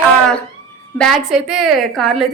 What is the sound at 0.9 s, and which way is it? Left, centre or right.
A woman's voice, centre.